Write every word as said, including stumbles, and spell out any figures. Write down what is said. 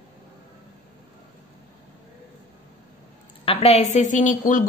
આપણા એસએસસીની કુલ.